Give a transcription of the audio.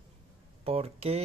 ¿Por qué?